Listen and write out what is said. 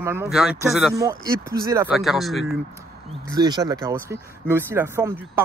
Normalement, vient épouser la forme carrosserie. Déjà de la carrosserie, mais aussi la forme du.